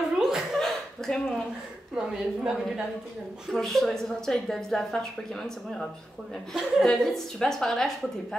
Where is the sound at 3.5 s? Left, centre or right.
Centre.